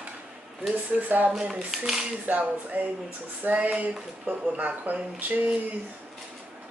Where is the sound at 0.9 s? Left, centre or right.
Right.